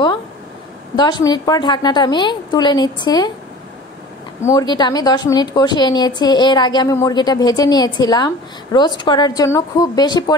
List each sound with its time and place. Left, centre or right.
0.9 s a woman's voice: centre
4.4 s a woman's voice: centre